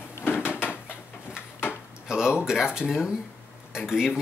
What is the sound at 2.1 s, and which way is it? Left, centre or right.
Speech, centre.